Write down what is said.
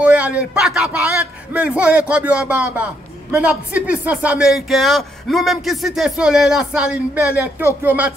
Voye ale, l pa ka parèt, men l voye kòb yo anba anba. Men n ap di pisans ameriken an, nou menm ki Site Solèy, Lasalin, Bèlè, Tokyo, Matisan.